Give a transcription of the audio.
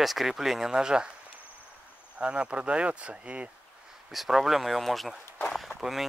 Часть крепления ножа, она продается, и без проблем ее можно поменять.